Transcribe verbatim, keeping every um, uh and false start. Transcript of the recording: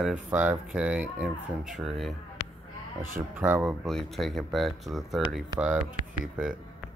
Added five K infantry. I should probably take it back to the thirty-five to keep it.